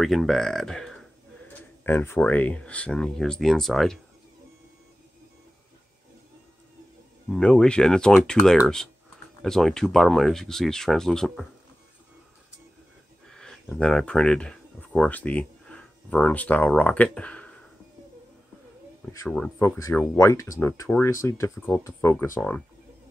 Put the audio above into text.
Freaking bad. And here's the inside. No issue. And it's only two layers. That's only two bottom layers. You can see it's translucent. And then I printed, of course, the Verne style rocket. Make sure we're in focus here. White is notoriously difficult to focus on.